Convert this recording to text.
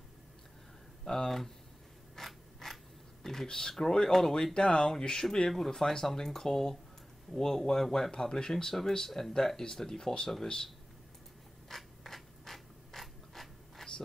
If you scroll it all the way down, you should be able to find something called World Wide Web Publishing Service, and that is the default service. So